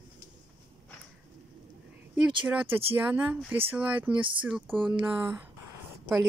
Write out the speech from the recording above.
И вчера Татьяна присылает мне ссылку на